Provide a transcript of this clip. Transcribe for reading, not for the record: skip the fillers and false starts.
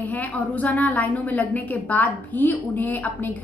हैं और रोजाना लाइनों में लगने के बाद भी उन्हें अपने